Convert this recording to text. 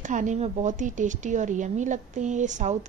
खाने में बहुत ही टेस्टी और यमी लगते हैं। ये साउथ।